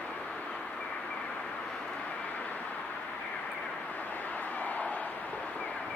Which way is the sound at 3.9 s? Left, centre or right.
Left.